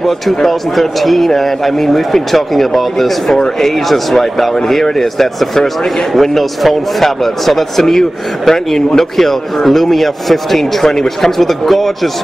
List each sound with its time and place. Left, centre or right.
0.0 s speech: centre